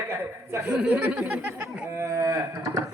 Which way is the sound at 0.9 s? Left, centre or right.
Centre.